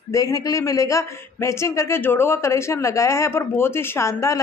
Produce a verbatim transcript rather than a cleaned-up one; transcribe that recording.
देखने के लिए मिलेगा। मैचिंग करके जोड़ों का कलेक्शन लगाया है पर बहुत ही शानदार।